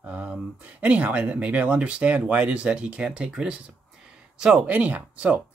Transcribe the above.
Anyhow, and maybe I'll understand why it is that he can't take criticism. So anyhow, so.